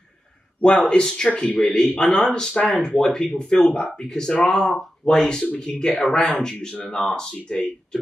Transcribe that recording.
Well, it's tricky, really, and I understand why people feel that, because there are ways that we can get around using an RCD to